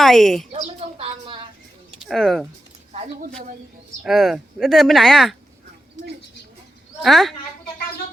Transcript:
แล้วไม่ต้องตามมา เออ สายลูกก็เดินมาดี เออ แล้วเดินไปไหนอ่ะ อะ กูจะตาม